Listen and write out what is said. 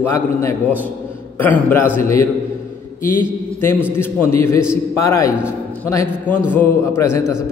Agronegócio brasileiro e temos disponível esse paraíso. Quando vou apresentar essa